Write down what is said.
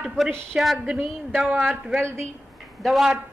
Purushagni, thou art wealthy, thou art.